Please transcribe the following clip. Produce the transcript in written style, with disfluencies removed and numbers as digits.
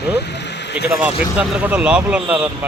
ఇక్కడ మా ఫ్రెండ్స్ అందరూ కూడా లోపల ఉన్నారు అనమాట.